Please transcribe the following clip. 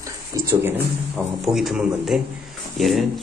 이쪽에는 보기 드문 건데 얘를.